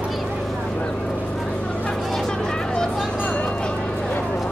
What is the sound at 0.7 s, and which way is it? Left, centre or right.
Vehicle, left.